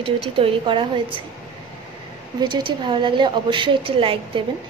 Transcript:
ভিডিওটি তৈরি করা হয়েছে। ভিডিওটি ভালো লাগলে অবশ্যই একটি লাইক দেবেন।